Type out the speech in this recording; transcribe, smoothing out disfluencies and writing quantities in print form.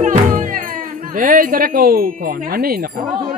Dei tore ko khon mani na.